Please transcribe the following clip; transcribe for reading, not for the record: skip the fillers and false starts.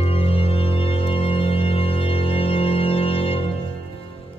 (no speech)